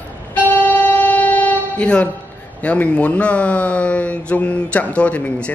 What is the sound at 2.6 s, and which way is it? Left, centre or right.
Speech, centre.